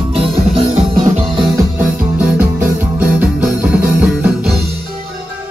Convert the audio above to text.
(no speech)